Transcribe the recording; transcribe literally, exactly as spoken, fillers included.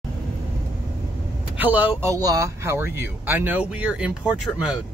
Hello, hola, how are you? I know we are in portrait mode.